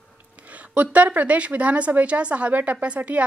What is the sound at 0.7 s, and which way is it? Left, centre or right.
Speech, right.